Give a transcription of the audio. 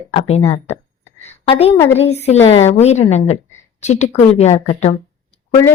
அப்படின்னு அர்த்தம். அதே மாதிரி சில உயிரினங்கள், சிட்டுக்குருவியா இருக்கட்டும்,